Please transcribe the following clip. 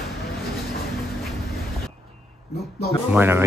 Bueno, me